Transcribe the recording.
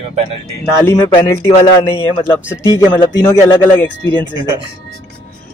में पेनल्टी। नाली में पेनल्टी वाला नहीं है, मतलब सब ठीक है, मतलब तीनों के अलग अलग एक्सपीरियंसेस है।